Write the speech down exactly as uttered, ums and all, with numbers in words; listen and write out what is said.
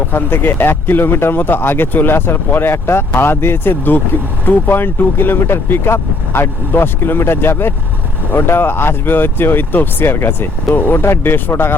ওখান থেকে এক কিলোমিটার মতো আগে চলে আসার পরে একটা ভাড়া দিয়েছে দু two point two kilometre pick up, আর দশ কিলোমিটার যাবে, ওটা আসবে হচ্ছে ওই তপসিয়ার কাছে। তো ওটা দেড়শো টাকা।